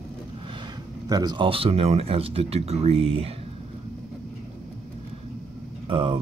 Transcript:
That is also known as the degree of